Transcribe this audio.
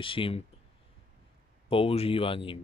Používaním.